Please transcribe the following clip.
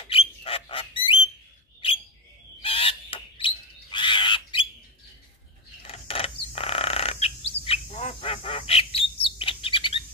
(no speech)